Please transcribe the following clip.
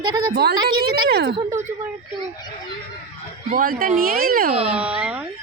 বলটা নিয়ে নিল। ফোনটা উঁচু কর একটু। বলটা নিয়ে নিল।